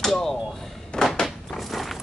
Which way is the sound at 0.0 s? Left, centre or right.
Centre.